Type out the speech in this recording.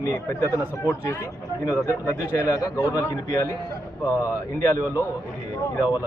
పెద్ద ఎత్తున సపోర్ట్ చేసి దీన్ని రద్దు చేయలేక గవర్నర్కి వినిపించాలి. ఇండియా లెవెల్లో ఇది అవ్వాలి.